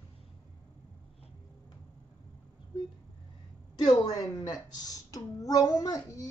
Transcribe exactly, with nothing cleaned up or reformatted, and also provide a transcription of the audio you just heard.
Sweet. Dylan Strome.